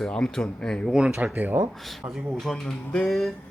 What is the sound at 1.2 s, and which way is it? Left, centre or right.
Speech, right.